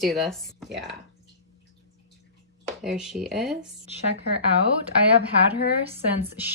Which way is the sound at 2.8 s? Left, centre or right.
Centre.